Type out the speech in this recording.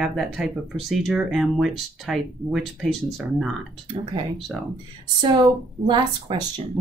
Have that type of procedure and which patients are not. Okay. So last question.